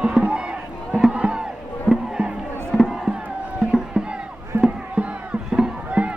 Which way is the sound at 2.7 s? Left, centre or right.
Centre.